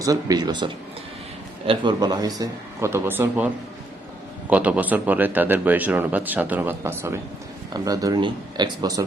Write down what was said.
বছর? 20 বছর। এরপর বলা হয়েছে কত বছর পরে তাদের বয়সের অনুপাত 7:5 হবে। আমরা ধরে নিই এক্স বছর।